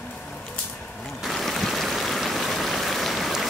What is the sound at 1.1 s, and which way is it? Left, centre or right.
Stream, centre.